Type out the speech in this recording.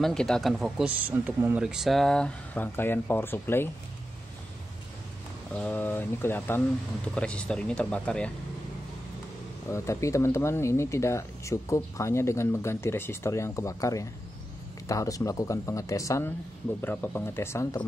Kita akan fokus untuk memeriksa rangkaian power supply. Ini kelihatan untuk resistor ini terbakar ya. Tapi teman-teman, ini tidak cukup hanya dengan mengganti resistor yang kebakar ya. Kita harus melakukan pengetesan, beberapa pengetesan.